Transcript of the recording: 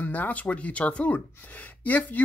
And that's what heats our food. If you